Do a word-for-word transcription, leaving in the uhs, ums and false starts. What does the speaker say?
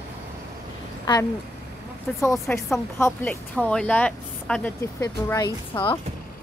Um, there's also some public toilets and a defibrillator.